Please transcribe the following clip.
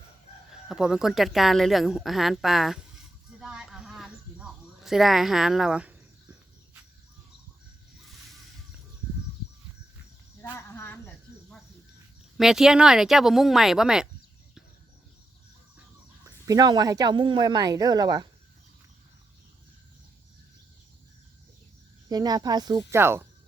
เอาพอเป็นคนจัดการเลยเรื่องอาหารปลา เสียดายอาหารพี่น้องเลย เสียดายอาหารเราอะ เสียดายอาหารแหละชื่อว่าคือ แม่เที่ยงน้อยเนี่ยเจ้าบ่มุ่งใหม่บ่แม่ พี่น้องว่าให้เจ้ามุ่งใหม่ๆเด้อแล้ววะเที่ยงหน้าพาซุกเจ้า